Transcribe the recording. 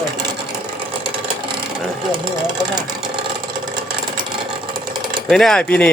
เป็นได้ปีนี้